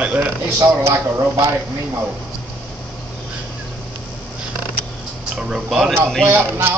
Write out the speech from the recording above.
Like that? He's sort of like a robotic Nemo. A robotic Nemo. Well, no,